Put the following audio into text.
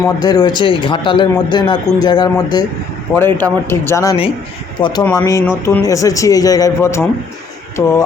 মধ্যে রয়েছে, এই ঘাটালের মধ্যে না কোন জায়গার মধ্যে পরে এটা আমার ঠিক জানা নেই। প্রথম আমি নতুন এসেছি এই জায়গায় প্রথম। তো।